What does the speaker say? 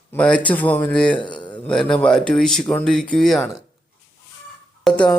മികച്ച ഫോമിൽ തന്നെ ബാറ്റ് വീശിക്കൊണ്ടിരിക്കുകയാണ്.